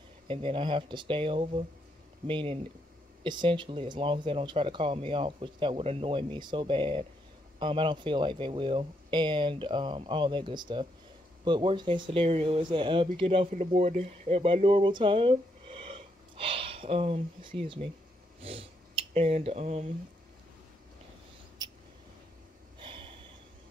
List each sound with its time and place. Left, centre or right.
0.3 s speech: right
22.8 s gasp: right